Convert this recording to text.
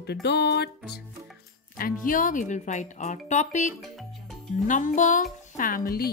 A dot. And here we will write our topic, number family.